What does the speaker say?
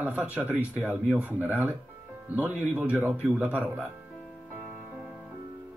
La faccia triste al mio funerale, non gli rivolgerò più la parola.